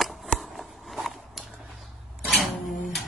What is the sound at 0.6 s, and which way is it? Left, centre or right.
Biting, centre.